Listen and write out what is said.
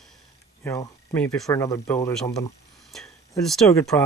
You know, maybe for another build or something. It's still a good product.